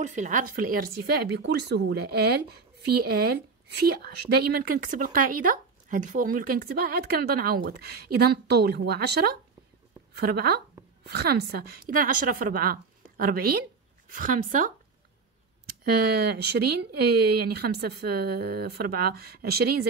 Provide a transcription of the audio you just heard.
في العرض في الارتفاع بكل سهولة، L في L في H. دائما كنكتب القاعدة، هاد ال formule كنكتبها عاد كنبدا نعوض. إذا الطول هو 10 في 4 في 5، إذا 10 في 4 40، في 5 20، يعني 5 في 4 20.